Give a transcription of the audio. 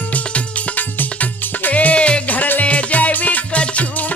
हे घर ले जावी कछु।